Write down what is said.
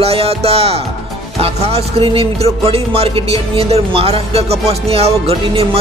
લાયા હતા. આ ખાસ કરીને મિત્રો, કડી માર્કેટ યાર્ડની અંદર મહારાષ્ટ્ર કપાસની આવક ઘટીને.